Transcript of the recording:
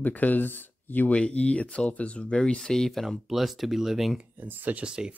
Because UAE itself is very safe and I'm blessed to be living in such a safe